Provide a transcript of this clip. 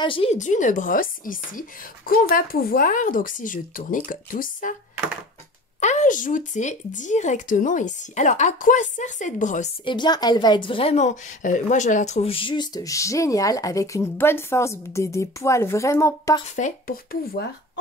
S'agit d'une brosse ici qu'on va pouvoir, donc si je tournicote tout ça, ajouter directement ici. Alors, à quoi sert cette brosse? Eh bien, elle va être vraiment, moi je la trouve juste géniale, avec une bonne force, des poils vraiment parfaits pour pouvoir